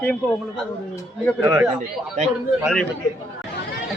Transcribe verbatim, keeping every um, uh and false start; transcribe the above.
டீமுக்கு உங்களுக்கு ஒரு மிகப்பெரிய Thank you. Madurai பற்றி.